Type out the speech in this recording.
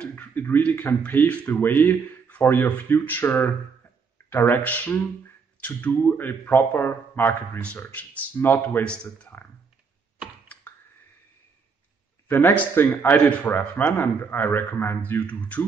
It really can pave the way for your future direction to do a proper market research. It's not wasted time. The next thing I did for Efman, and I recommend you do too,